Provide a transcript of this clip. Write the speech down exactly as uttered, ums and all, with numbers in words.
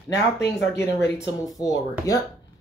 Now things are getting ready to move forward. Yep.